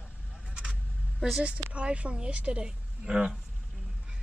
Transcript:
Was this the pride from yesterday? Yeah.